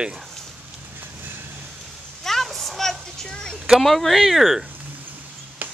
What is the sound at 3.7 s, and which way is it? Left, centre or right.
Speech, centre.